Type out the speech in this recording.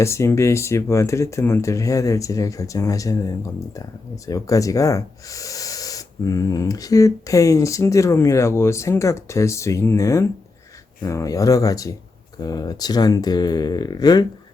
Less invasive한 treatment를 해야 될지를 결정하셔야 되는 겁니다. 그래서 여기까지가 heel pain syndrome이라고 생각될 수 있는 여러 가지 그 질환들을.